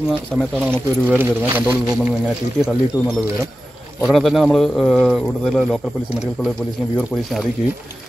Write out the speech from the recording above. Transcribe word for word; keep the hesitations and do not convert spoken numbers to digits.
സമയത്താണ് നമുക്കൊരു വിവരം തരുന്നത്, കൺട്രോൾ റൂമിൽ നിന്ന് ഇങ്ങനെ ടി ടി തള്ളിയിട്ടു എന്നുള്ള വിവരം. ഉടനെ തന്നെ നമ്മൾ ഇവിടുത്തെ local police, medical college പോലീസിനെ, വിയ്യൂർ പോലീസിനെ അറിയിക്കുകയും.